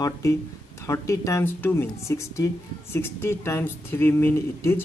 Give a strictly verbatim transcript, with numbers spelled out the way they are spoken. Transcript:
thirty, thirty times two means sixty, sixty times three mean it is.